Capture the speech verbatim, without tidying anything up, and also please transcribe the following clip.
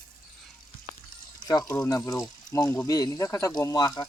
ચકરો ને પેલું મંગો બે નહીં રખાતા ગોમમાં આખા.